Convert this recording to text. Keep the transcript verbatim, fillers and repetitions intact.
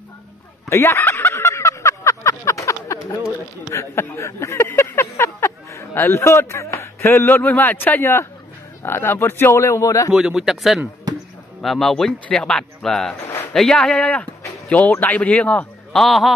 អាយ៉ា លូតធ្វើលូតមួយមកចេញហ៎ តាមពិតចូលទេបងប្អូនណា មួយទៅមួយទឹកសិន បាទ មកវិញឈ្នះបាត់ បាទ អាយ៉ាយ៉ាយ៉ា ចូលដៃមួយជាងហ៎ អូហ។